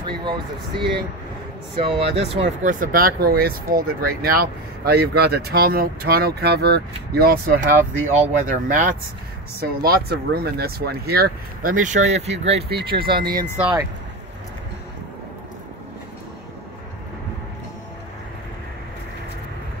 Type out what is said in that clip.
Three rows of seating. So this one, of course, the back row is folded right now. You've got the tonneau cover. You also have the all-weather mats. So lots of room in this one here. Let me show you a few great features on the inside.